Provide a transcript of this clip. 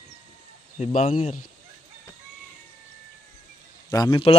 Si Banger. Dami pala.